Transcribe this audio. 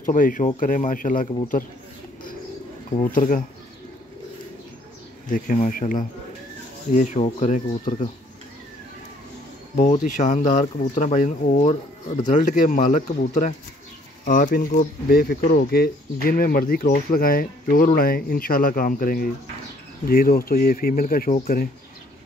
तो भाई शौक करें माशाल्लाह कबूतर का देखें माशाल्लाह, ये शौक करें कबूतर का। बहुत ही शानदार कबूतर हैं भाई और रिज़ल्ट के मालिक कबूतर हैं। आप इनको बेफिक्र हो के जिनमें मर्ज़ी क्रॉस लगाएं, प्योर उड़ाएं, इंशाल्लाह काम करेंगे। जी दोस्तों, ये फ़ीमेल का शौक करें।